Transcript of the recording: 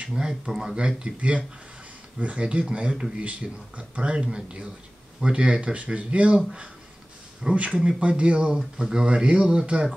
Начинает помогать тебе выходить на эту истину, как правильно делать. Вот я это все сделал, ручками поделал, поговорил вот так.